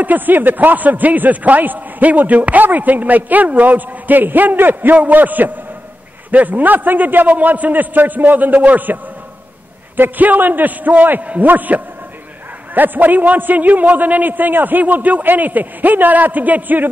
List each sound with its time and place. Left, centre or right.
0.0 s a man's voice: right